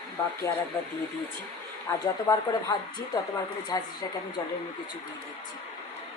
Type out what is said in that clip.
বাকি আর একবার দিয়ে দিয়েছি। আর যতবার করে ভাজছি ততবার করে ঝাঁঝরিটাকে আমি জলের মধ্যে চুবিয়ে দিচ্ছি।